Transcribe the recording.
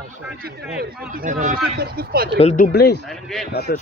Îl dublezi. Atât.